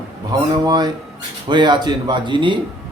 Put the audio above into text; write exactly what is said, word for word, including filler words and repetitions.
ভাবনাময় হয়ে আছেন বা যিনি।